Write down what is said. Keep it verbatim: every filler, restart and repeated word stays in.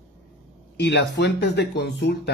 Y las fuentes de consulta.